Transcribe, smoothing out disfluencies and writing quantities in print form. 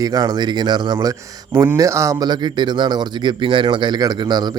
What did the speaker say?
ഈ കാണുന്നിരിക്കുന്നുണ്ടായിരുന്നു. നമ്മൾ മുന്നേ ആമ്പലൊക്കെ ഇട്ടിരുന്നതാണ്, കുറച്ച് ഗപ്പിയും കാര്യങ്ങളൊക്കെ അതിൽ കിടക്കുന്നുണ്ടായിരുന്നു.